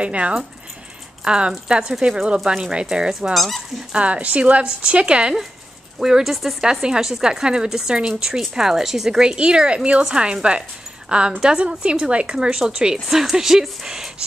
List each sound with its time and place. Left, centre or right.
0.0 s a woman's voice: right
3.3 s speech: centre
3.9 s a woman's voice: right
5.9 s a woman's voice: centre